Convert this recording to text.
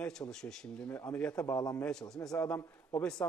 Çalışıyor şimdi. Ameliyata bağlanmaya çalışıyor. Mesela adam obez.